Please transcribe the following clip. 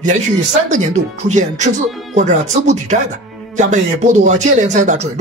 连续3个年度出现赤字或者资不抵债的，将被剥夺接联赛的准入。